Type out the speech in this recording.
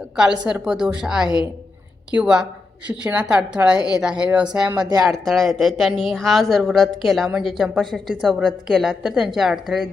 कालसर्पदोष आहे किंवा शिक्षणात अडथळा येत आहे, व्यवसायामध्ये अडथळा येत आहे, त्यांनी हा जर व्रत केला म्हणजे चंपाषष्ठीचा व्रत केला तर त्यांचे अडथळे.